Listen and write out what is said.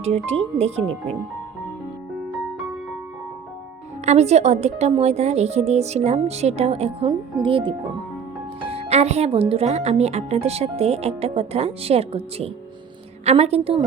ভিডিওটি দেখে নেবেন। আমি যে অর্ধেকটা ময়দা রেখে দিয়েছিলাম সেটাও এখন দিয়ে দিব। আর হ্যাঁ বন্ধুরা, আমি আপনাদের সাথে একটা কথা শেয়ার করছি। আমার কিন্তু